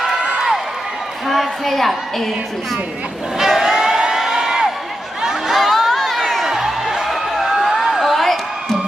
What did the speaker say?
ข้าแค่อยากเองเฉยๆโอ๊ย